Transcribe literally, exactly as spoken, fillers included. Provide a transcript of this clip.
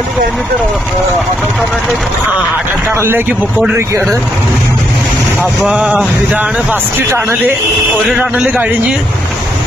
കഴിഞ്ഞിട്ട് ആ അടൽ ടണലിലേക്ക് പൊക്കോണ്ടിരിക്കുകയാണ്. അപ്പൊ ഇതാണ് ഫസ്റ്റ് ടണല്. ഒരു ടണല് കഴിഞ്ഞ്.